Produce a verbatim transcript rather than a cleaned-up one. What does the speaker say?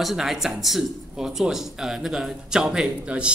是拿来展翅或做呃那个交配的。